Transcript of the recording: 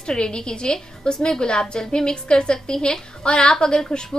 Ready कीजिए, उसमें गुलाब जल भी मिक्स कर सकती हैं। और आप अगर खुशबू